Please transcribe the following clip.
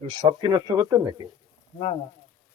সব কি নষ্ট করতেন নাকি? না না।